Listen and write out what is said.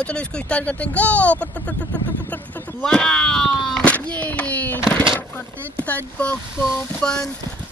चलो इसको स्टार्ट करते हैं, गो। वाह, ये करते हैं थर्ड बॉक्स को ओपन।